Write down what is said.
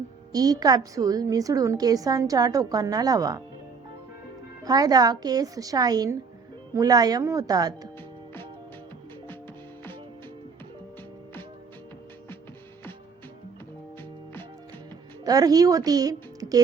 E capsule मिसळून केसांच्या टोकांना लावा. फायदा, केस शाईन, मुलायम होतात. तर ही होती.